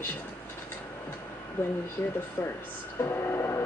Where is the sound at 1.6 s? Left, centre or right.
Left.